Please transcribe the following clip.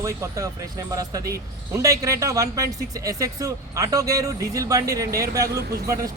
పోయి కొత్తగా fresh number వస్తుంది. Hyundai Creta 1.6 SX, auto gear, diesel బండి, రెండు ఎయిర్ బ్యాగులు, పుష్ బటన్.